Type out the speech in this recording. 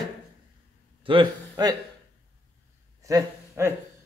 둘, 에이, 셋, 에이.